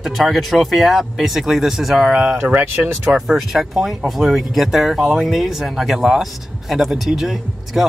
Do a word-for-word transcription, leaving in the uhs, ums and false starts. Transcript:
The Target Trophy app. Basically, this is our uh, directions to our first checkpoint. Hopefully we can get there following these and not get lost. End up in T J. Let's go.